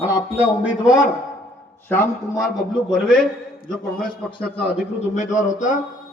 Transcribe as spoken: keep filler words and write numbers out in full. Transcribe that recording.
आणि आपला उमेदवार श्यामकुमार बबलू बर्वे, जो काँग्रेस पक्षाचा अधिकृत उमेदवार होता.